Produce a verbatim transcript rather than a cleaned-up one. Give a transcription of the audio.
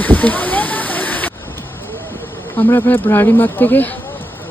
আমরা প্রায় ব্রারিমার্গ থেকে।